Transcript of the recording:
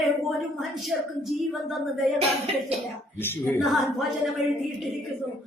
ഒരു മനുഷ്യർക്കും ജീവൻ തന്ന് ദയ കാണിക്കത്തില്ല. എന്നാൽ വചനം എഴുതിയിട്ടിരിക്കുന്നു.